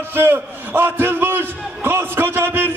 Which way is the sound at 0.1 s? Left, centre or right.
Right.